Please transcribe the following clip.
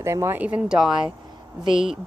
They might even die. The